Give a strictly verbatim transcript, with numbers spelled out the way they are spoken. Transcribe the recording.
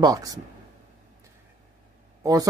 Box. Or